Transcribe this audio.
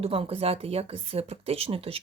Буду вам казати, як з практичної точки.